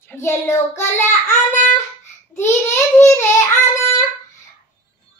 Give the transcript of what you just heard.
Yellow colour आना, धीरे धीरे आना।